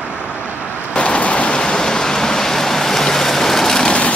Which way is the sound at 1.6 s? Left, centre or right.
Left.